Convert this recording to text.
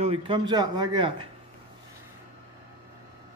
It comes out like that.